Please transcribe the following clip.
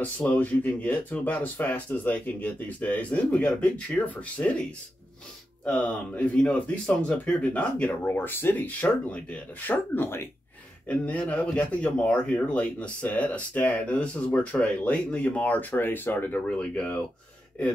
As slow as you can get to about as fast as they can get these days. And then we got a big cheer for Cities. If you know, if these songs up here did not get a roar, Cities certainly did. Certainly. And then we got the Yamar here late in the set. A stag. Now this is where Trey, late in the Yamar, Trey started to really go. And